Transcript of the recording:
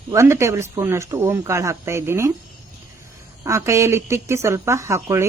1 table ಸ್ಪೂನಷ್ಟು ಓಂ ಕಾಳು ಹಾಕ್ತಾ ಇದ್ದೀನಿ. ಕೈಯಲ್ಲಿ ತಿಕ್ಕಿ ಸ್ವಲ್ಪ ಹಾಕೊಳ್ಳಿ.